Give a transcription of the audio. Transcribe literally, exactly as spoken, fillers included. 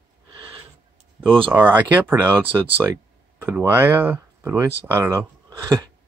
Those are, I can't pronounce it, it's like Panwaya? Panwaya? I don't know.